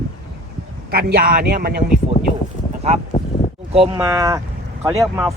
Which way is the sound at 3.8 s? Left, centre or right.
Centre.